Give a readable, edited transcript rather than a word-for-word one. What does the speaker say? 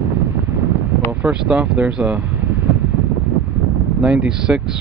Well, first off, there's a 96